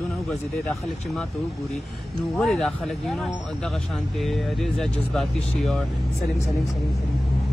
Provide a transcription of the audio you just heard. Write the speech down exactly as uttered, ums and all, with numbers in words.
وګرځېدی، دا خلک چې ماته وګوري، نو ولې دا خلک you know دغه شانتې ډېر زیات جذباتي شي؟ او سلیم سلیم سلیم سلیم.